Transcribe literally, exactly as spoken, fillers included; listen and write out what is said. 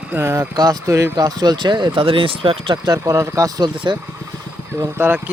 কাজ তৈরির কাজ চলছে, তাদের ইনফ্রাস্ট্রাকচার করার কাজ চলতেছে এবং তারা কি।